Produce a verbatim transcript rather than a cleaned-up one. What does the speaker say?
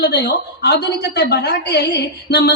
ಆಧುನಿಕತೆ ಭರಾಟೆಯಲ್ಲಿ ನಮ್ಮ.